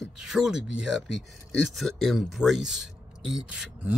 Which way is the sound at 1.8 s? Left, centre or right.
Centre.